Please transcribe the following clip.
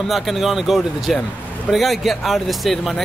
I'm not going to want to go to the gym. But I got to get out of the state of mind.